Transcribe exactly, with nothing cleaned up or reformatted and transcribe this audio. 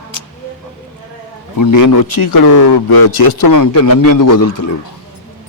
ఇప్పుడు నేను వచ్చి ఇక్కడ బ- చేస్తున్నానంటే నన్ను ఎందుకు వదులుతలేవు?